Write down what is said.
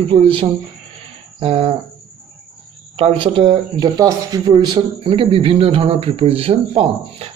Preposition, তাৰপিছতে ডেটাচ preposition, এনেকৈ বিভিন্ন ধৰণৰ প্ৰিপজিশ্যন পাওঁ।